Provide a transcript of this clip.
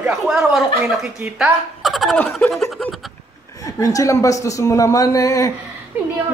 Ako araw-araw ko yung nakikita. Winchell, ang bastos mo naman eh. Hindi ako.